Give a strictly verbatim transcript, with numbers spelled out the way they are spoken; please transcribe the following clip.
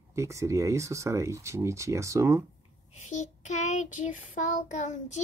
O que que seria isso, Sara? Ichinichi yasumu? Ficar de folga um dia.